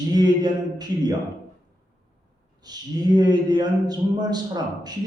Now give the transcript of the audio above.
지혜에 대한 필리아, 지혜에 대한 정말 사랑.